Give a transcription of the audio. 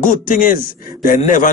Good thing is, they never